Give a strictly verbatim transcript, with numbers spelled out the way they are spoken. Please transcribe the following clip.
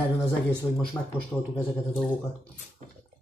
Erről az egész, hogy most megkóstoltuk ezeket a dolgokat.